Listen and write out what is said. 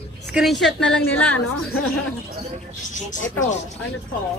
Screenshot na lang nila, no? Ito, ano to?